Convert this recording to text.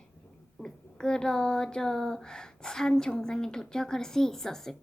미끄러져 산 정상에 도착할 수 있었을까?